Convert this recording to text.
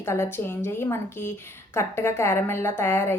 Colour change అయ్యి మనకి కరెక్ట్గా క్యారమెల్లా తయారయ్యి.